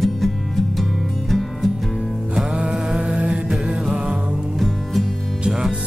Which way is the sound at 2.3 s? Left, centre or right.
Right.